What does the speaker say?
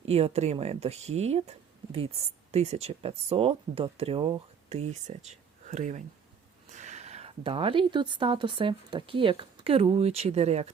І отримує дохід від 1500 до 3000 гривень. Далі йдуть статуси, такі як керуючий директор.